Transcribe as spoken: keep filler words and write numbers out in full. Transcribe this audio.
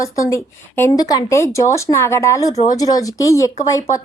వస్తుంది. ఎందుకంటే జ్యోత్స్న ఆగడాలు రోజు రోజుకి ఎక్కువైపోతున్నాయి.